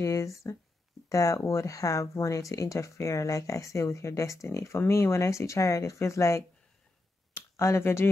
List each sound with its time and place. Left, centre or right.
0.0 s speech: left